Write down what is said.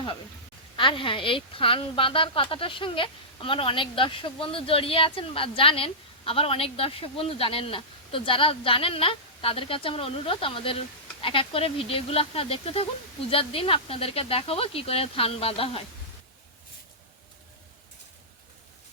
হবে। আর হ্যাঁ, এই থান বাঁধার কথাটার সঙ্গে আমার অনেক দর্শক বন্ধু জড়িয়ে আছেন বা জানেন, আবার অনেক দর্শক বন্ধু জানেন না। তো যারা জানেন না তাদের কাছে আমার অনুরোধ, আমাদের এক এক করে ভিডিওগুলো আপনারা দেখতে থাকুন। পূজার দিন আপনাদেরকে দেখাবো কি করে থান বাঁধা হয়।